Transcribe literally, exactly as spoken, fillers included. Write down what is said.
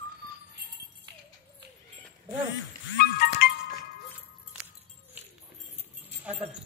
Bravo.